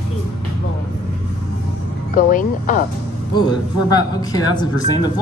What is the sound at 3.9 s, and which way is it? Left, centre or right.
Speech, centre.